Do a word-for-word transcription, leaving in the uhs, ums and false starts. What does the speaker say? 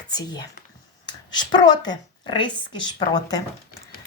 Акції. Шпроти, ризькі шпроти.